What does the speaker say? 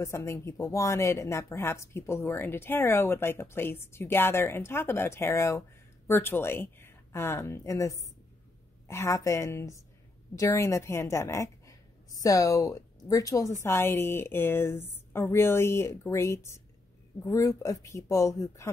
Was something people wanted, and that perhaps people who are into tarot would like a place to gather and talk about tarot virtually. And this happened during the pandemic. So Writual Society is a really great group of people who come